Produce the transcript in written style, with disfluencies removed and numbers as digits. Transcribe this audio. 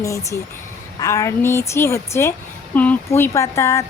নিয়েছি। আর নিয়েছি হচ্ছে পুঁই পাতা।